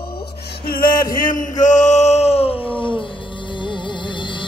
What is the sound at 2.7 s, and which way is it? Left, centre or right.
Music, left.